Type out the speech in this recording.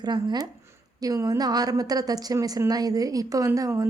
இருக்கிறாங்க. இவங்க வந்து ஆரம்பத்தில் தைச்ச மிஷின் தான் இது. இப்போ வந்து அவங்க.